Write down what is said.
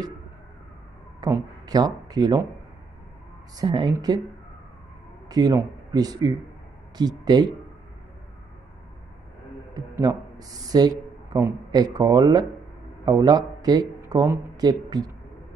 Comme K coulomb 5 coulomb plus U Q T. عندنا C comme école أو لا K comme képi.